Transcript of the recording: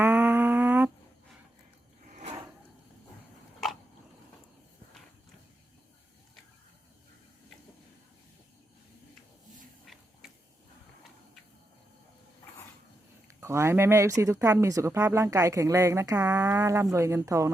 บ ขอให้แม่แม่ FC ทุกท่านมีสุขภาพร่างกายแข็งแรงนะคะร่ำรวยเงินทอง